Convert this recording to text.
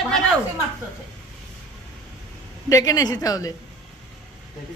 ডেকে নেছি তাহলে।